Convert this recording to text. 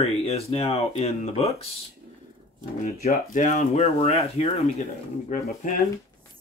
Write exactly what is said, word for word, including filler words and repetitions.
Is now in the books. I'm going to jot down where we're at here. Let me get a, let me grab my pen.